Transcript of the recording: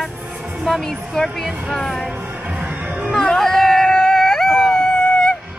Mummy Scorpion Pie. Mother!